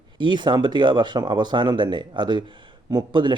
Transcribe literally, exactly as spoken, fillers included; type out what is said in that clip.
ഈ സാമ്പത്തിക വർഷം അവസാനം തന്നെ അത് മുപ്പത്.